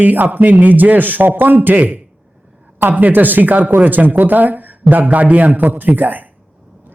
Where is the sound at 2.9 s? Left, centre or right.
Right.